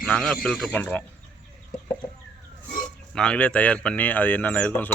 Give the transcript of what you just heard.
நாங்கள் ஃபில்ட்ரு பண்ணுறோம். நாங்களே தயார் பண்ணி அது என்னென்ன இருக்குன்னு.